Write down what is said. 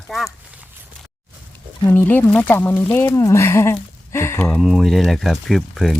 จ้า มื้อนี้เล็มเนาะจ้ะ มื้อนี้เล็ม ก็พ้อหมู่ได้แล้วครับ คือเผิ้ง